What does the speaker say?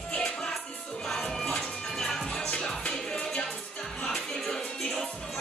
Hate boxing, so I don't punch. I got a hunch y'all figure. Y'all can stop my figure. You don't.